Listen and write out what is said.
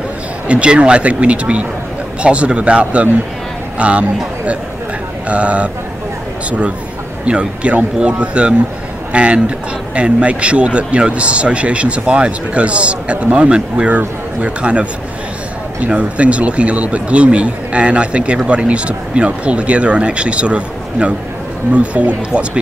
In general, I think we need to be positive about them, sort of, get on board with them, and make sure that this association survives, because at the moment we're kind of, things are looking a little bit gloomy, and I think everybody needs to pull together and actually sort of, move forward with what's